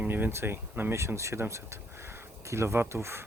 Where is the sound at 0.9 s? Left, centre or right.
Right.